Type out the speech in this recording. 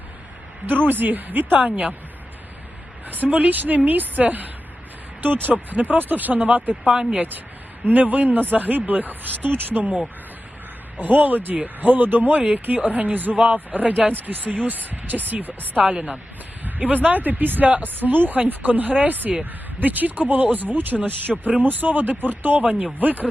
Друзі, вітання! Символічне місце тут, щоб не просто вшанувати пам'ять невинно загиблих в штучному голоді, голодоморі, який організував Радянський Союз часів Сталіна. І ви знаєте, після слухань в Конгресі, де чітко було озвучено, що примусово депортовані, викрадені.